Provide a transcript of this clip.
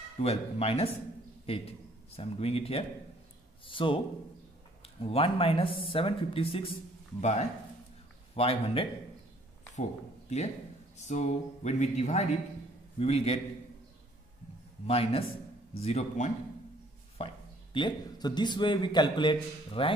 12 minus 8. So I'm doing it here. So 1 minus 756 by 504. Clear? So when we divide it, we will get minus 0.5. Clear? So this way we calculate rank.